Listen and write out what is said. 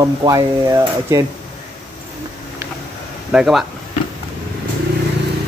Mâm quay ở trên đây các bạn.